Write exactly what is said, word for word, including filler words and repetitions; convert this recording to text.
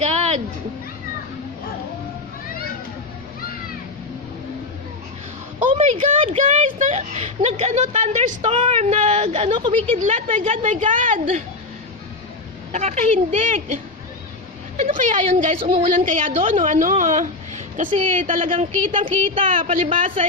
God. Oh my God, guys! Nag, nag ano, thunderstorm! Nag, ano, kumikidlat. My God, my God! Nakakahindik. Ano kaya yun, guys? Umuulan kaya doon o ano? Kasi talagang kitang-kita, palibasa.